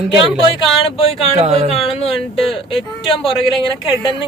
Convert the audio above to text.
ഞാൻ പോയി കാണും, പോയി കാണും, പോയി കാണുന്നു പറഞ്ഞിട്ട് ഏറ്റവും പുറകിൽ ഇങ്ങനെ കിടന്ന്.